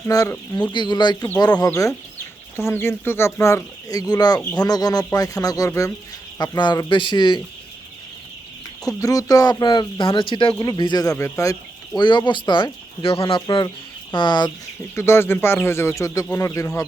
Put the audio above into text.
আপনার মুরগিগুলো একটু বড় হবে তখন কিন্তু আপনার এগুলা ঘন ঘন পায়খানা করবে, আপনার বেশি খুব দ্রুত আপনার ধানের ছিটাগুলো ভিজে যাবে। তাই ওই অবস্থায় যখন আপনার একটু 10 দিন পার হয়ে যাবে, 14-15 দিন হবে।